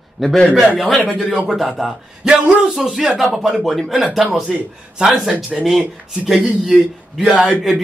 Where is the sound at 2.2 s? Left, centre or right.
Centre.